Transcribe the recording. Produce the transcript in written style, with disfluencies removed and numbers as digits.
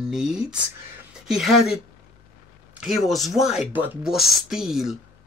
Needs. He had it, he was white, but was still